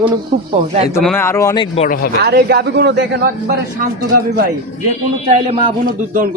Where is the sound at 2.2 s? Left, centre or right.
Right.